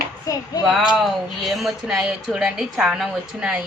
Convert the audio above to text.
Wow, ఏమొచ్చినాయో చూడండి, చాలా వచ్చినాయి.